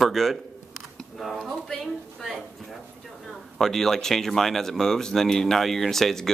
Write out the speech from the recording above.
For good? No. Hoping, but I don't know. Or do you like change your mind as it moves and then now you're going to say it's good?